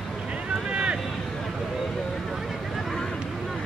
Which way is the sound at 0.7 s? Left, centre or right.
Right.